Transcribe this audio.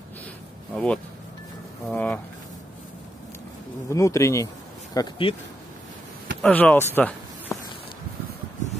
Вот. Внутренний кокпит. Пожалуйста.